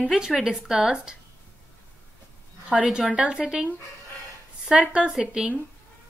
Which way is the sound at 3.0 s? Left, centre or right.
Centre.